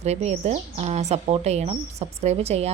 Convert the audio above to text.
ചെയ്ത് സപ്പോർട്ട് ചെയ്യണം. സബ്സ്ക്രൈബ് ചെയ്യാൻ.